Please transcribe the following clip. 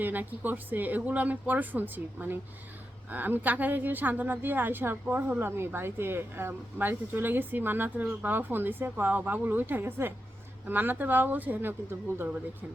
না কি করছে, এগুলো আমি পরে শুনছি। মানে আমি কাকা কাকির সান্ত্বনা দিয়ে আসার পর হলো আমি বাড়িতে বাড়িতে চলে গেছি। মান্নাতের বাবা ফোন দিছে, বাবুল উঠে গেছে। মান্নাতের বাবা বলছে এখানেও কিন্তু ভুল ধরবে দেখেন।